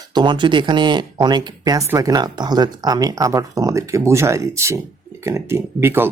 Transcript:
তোমার যদি এখানে অনেক প্যাঁচ লাগে না, তাহলে আমি আবার তোমাদেরকে বুঝাই দিচ্ছি। এখানে 3 বিকল্প।